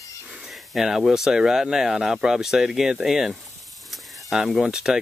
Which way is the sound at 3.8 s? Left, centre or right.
Centre.